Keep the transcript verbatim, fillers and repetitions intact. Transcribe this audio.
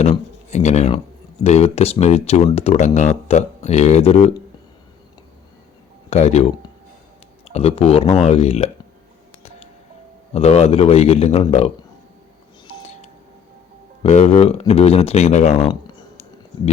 ഇങ്ങനെയാണ്: ദൈവത്തെ സ്മരിച്ചുകൊണ്ട് തുടങ്ങാത്ത ഏതൊരു കാര്യവും അത് പൂർണ്ണമാകുകയില്ല, അഥവാ അതിൽ വൈകല്യങ്ങളുണ്ടാകും. വേറൊരു നബിവചനത്തിൽ ഇങ്ങനെ കാണാം.